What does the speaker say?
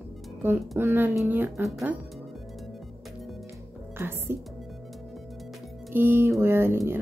Con una línea acá, así. Y voy a delinear.